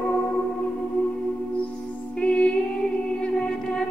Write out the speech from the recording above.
Filii.